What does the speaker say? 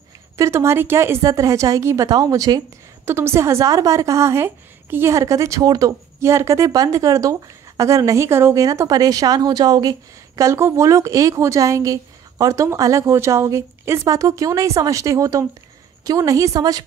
फिर तुम्हारी क्या इज्जत रह जाएगी बताओ मुझे। तो तुमसे 1000 बार कहा है कि ये हरकतें छोड़ दो, ये हरकतें बंद कर दो। अगर नहीं करोगे ना तो परेशान हो जाओगे। कल को वो लोग एक हो जाएंगे और तुम अलग हो जाओगे। इस बात को क्यों नहीं समझते हो तुम, क्यों नहीं समझ?